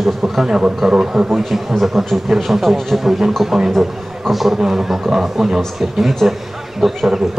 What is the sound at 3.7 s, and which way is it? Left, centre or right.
Speech, centre.